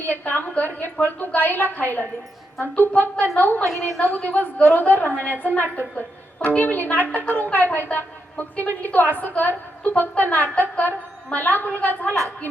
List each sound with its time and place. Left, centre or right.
0.0 s a woman's voice: left
2.9 s a woman's voice: left
3.3 s a woman's voice: left
3.7 s a woman's voice: centre
4.0 s a woman's voice: left
4.5 s a woman's voice: left
4.8 s a woman's voice: left